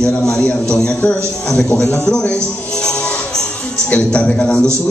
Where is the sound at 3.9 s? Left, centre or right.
Centre.